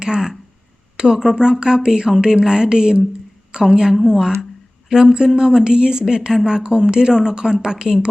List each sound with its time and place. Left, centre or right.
0.0 s speech: centre